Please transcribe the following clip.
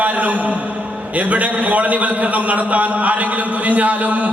എവിടെ കോളനിവൽക്കരണം നടത്താൻ ആരെങ്കിലും തുനിഞ്ഞാലും.